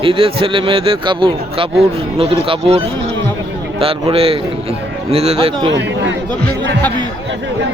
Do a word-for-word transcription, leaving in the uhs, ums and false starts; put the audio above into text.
ঈদের ছেলে মেয়েদের কাপড় কাপড় নতুন কাপড়, তারপরে নিজেদের একটু। খাবি।